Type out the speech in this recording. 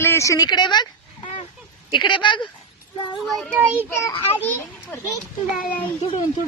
इकडे बघ, इकडे बघ. तुडून.